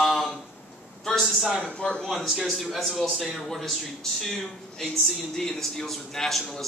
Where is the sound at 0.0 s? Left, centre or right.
Centre.